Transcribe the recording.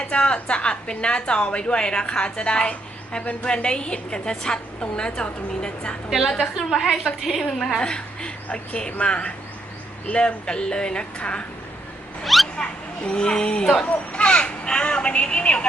จะอัดเป็นหน้าจอไว้ด้วยนะคะ จะได้ให้เพื่อนๆได้เห็นกันชัดๆตรงหน้าจอตรงนี้นะจ๊ะตรงนี้ เดี๋ยวเราจะขึ้นมาให้สักทีหนึ่งนะคะ โอเคมา เริ่มกันเลยนะคะ นี่ จด วันนี้พี่หมิว